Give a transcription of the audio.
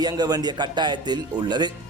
இயங்க வேண்டிய கட்டாயத்தில் உள்ளது.